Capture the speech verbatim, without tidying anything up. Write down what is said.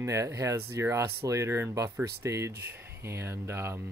That has your oscillator and buffer stage, and um,